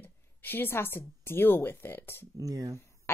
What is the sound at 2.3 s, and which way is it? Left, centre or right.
Speech, right.